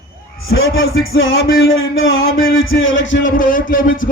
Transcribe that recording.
Super 6 హామీలు, ఎన్నో హామీలు ఇచ్చి ఎలక్షన్లప్పుడు ఓట్లు వేయించుకో.